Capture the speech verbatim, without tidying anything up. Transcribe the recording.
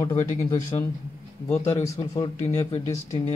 Dermatophytic infection. Both are useful for tinea pedis, tinea.